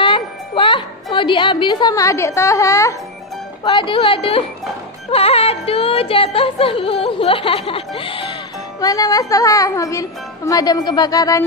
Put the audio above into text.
Wah, mau diambil sama adik Toha. Waduh, waduh. Waduh, jatuh semua. Mana Mas Toha mobil pemadam kebakarannya?